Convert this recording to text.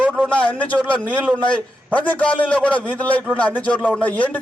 రోడ్లు ఉన్నాయి, అన్ని చోట్ల నీళ్లు ఉన్నాయి, ప్రతి కాలనీలో కూడా వీధి లైట్లు ఉన్నాయి, అన్ని చోట్ల ఉన్నాయి. ఏంటి?